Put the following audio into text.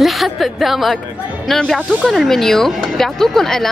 لحتى قدامك. انه بيعطوكم المنيو، بيعطوكم قلم.